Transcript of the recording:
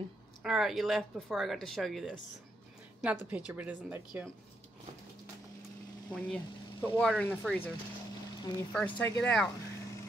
All right, you left before I got to show you this. Not the picture, but isn't that cute? When you put water in the freezer, when you first take it out,